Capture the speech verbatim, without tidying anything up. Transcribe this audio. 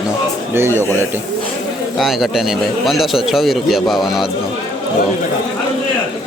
જોઈ low quality, કાંઈ ઘટે નહીં ભાઈ. પંદરસો છવ્વીસ રૂપિયા ભાવવાનો આજનો. જો.